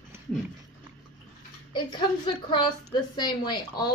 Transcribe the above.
It comes across the same way.